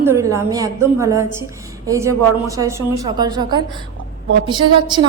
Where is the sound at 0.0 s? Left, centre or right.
Centre.